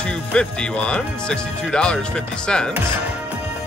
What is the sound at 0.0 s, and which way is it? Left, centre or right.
Speech, centre.